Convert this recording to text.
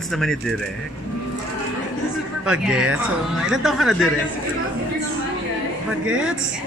Naman ni Direk. Bagets. Oo nga. Ilan taon ka na, Direk? Bagets?